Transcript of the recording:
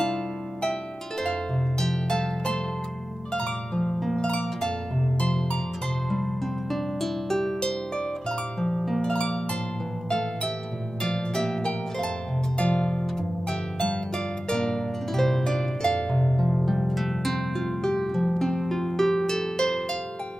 (no speech)